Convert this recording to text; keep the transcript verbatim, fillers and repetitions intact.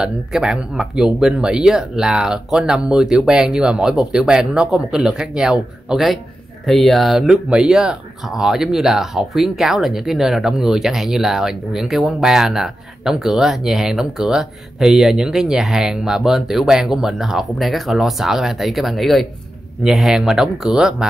Các bạn, mặc dù bên Mỹ á, là có năm mươi tiểu bang nhưng mà mỗi một tiểu bang nó có một cái luật khác nhau, ok. Thì uh, nước Mỹ á, họ, họ giống như là họ khuyến cáo là những cái nơi nào đông người, chẳng hạn như là những cái quán bar nè đóng cửa, nhà hàng đóng cửa, thì uh, những cái nhà hàng mà bên tiểu bang của mình họ cũng đang rất là lo sợ các bạn. Tại vì các bạn nghĩ coi, nhà hàng mà đóng cửa mà.